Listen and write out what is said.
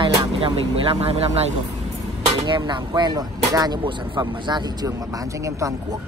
Làm với nhà mình 15 20 năm nay rồi. Thì anh em làm quen rồi, ra những bộ sản phẩm mà ra thị trường mà bán cho anh em toàn quốc.